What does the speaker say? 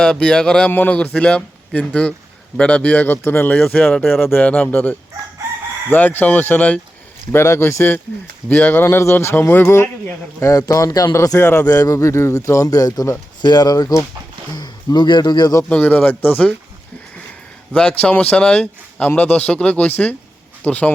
বিয়া করা মনে করছিলাম, কিন্তু বেড়া বিয়া করতো না লেগে চেহারা টেহারা দেয় না আপনারে। যাক, সমস্যা নাই, বেড়া কইছে বিয়া করানোর যখন সময় হইব, হ্যাঁ, তখন কি আমরা চেহারা দেয় ভিডিওর ভিতরে, তখন দেয় তো না। চেহারার খুব লুকিয়ে টুকিয়ে যত্ন করে রাখতেছে। যাক, সমস্যা নাই, আমরা দর্শকরে কইছি তোর।